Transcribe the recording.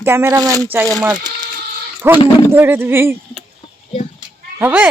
Cameraman চাই আমার, phone মন ধরে দিবি হবে।